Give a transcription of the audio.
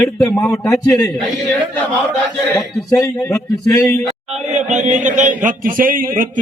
எடுத்த மாவட்ட ஆட்சியரே ரத்து செய், ரத்து செய், ரத்து செய், ரத்து.